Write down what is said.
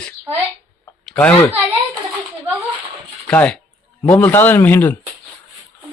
होय. काय होय? काय इकडं पिशवी बघू. काय बोंबल ताला मी हिंडून.